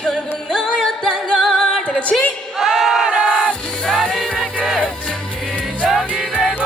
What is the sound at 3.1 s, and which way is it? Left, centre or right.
Music, right.